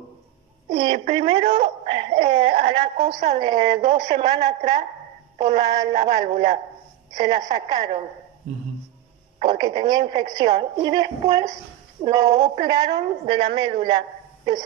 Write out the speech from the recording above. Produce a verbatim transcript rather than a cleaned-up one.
Y primero, eh, a la cosa de dos semanas atrás, por la, la válvula, se la sacaron, Ujú. Porque tenía infección. Y después lo operaron de la médula. Le